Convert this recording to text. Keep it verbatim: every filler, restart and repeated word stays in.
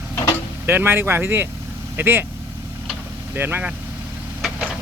เดินมาดีกว่าพี่ที่ไอ้ที่ เดินมากัน